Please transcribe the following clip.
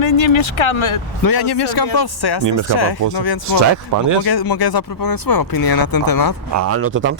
My nie mieszkamy. No ja nie mieszkam w Polsce, ja jestem z Nie mieszka pan w Polsce? Czech, no więc Z Czech pan jest? Mogę zaproponować swoją opinię na ten temat. A, no to tam.